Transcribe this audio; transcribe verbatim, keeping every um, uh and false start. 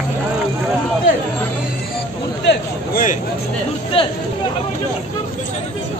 Oui.